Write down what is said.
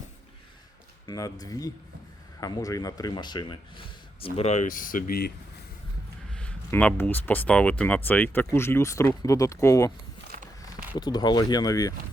На дві, а може, і на три машини. Збираюсь собі на бус поставити на цей таку ж люстру додатково. Бо тут галогенові.